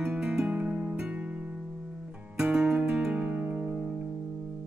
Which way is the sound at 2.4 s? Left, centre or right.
Centre.